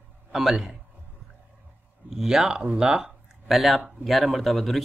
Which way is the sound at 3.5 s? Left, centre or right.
Centre.